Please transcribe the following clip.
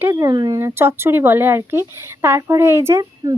চচ্চড়ি বলে আর কি। তারপরে এই যে।